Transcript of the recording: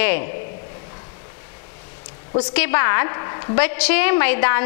है। उसके बाद बच्चे मैदान।